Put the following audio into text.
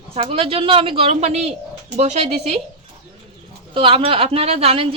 ছাগলের জন্য আমি গরম পানি বসাই দিছি। তো আপনারা জানেন যে।